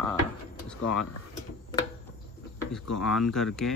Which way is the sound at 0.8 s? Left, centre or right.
Left.